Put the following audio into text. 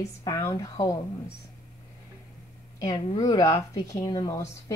Found homes. And Rudolph became the most